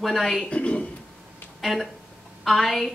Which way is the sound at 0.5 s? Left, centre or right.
Left.